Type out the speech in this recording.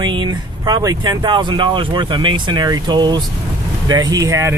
Clean probably $10,000 worth of masonry tools that he had.